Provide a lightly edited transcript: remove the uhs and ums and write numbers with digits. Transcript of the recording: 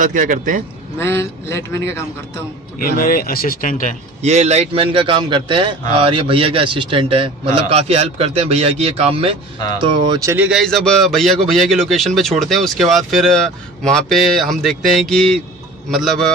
साथ क्या करते हैं? मैं लाइटमैन का काम करता हूँ। ये मेरे असिस्टेंट है। ये लाइटमैन का काम करते हैं। हाँ। और ये भैया के असिस्टेंट है, मतलब हाँ। काफ़ी हेल्प करते हैं भैया की ये काम में। हाँ। तो चलिए गाइज अब भैया को भैया की लोकेशन पे छोड़ते हैं, उसके बाद फिर वहाँ पे हम देखते हैं कि मतलब।